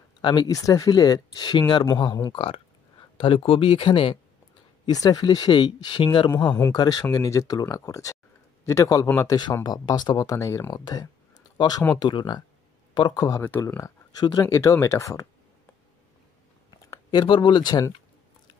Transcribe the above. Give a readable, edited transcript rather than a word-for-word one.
আমি ইসরাফিলের সিঙ্গার মহা হুঙ্কার। তাহলে কবি এখানে ইসরাফিলের সেই সিঙ্গার মহা হুঙ্কারের সঙ্গে নিজের তুলনা করেছে, যেটা কল্পনাতে সম্ভব, বাস্তবতা নেই এর মধ্যে, অসম তুলনা, পরোক্ষভাবে তুলনা, সুতরাং এটাও মেটাফর। এরপর বলেছেন,